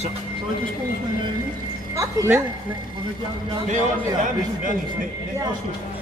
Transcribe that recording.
Zal ik de spons meenemen? Nee, nee. Mag ik jou? Nee hoor, nee, daar niet. Nee, dat is goed.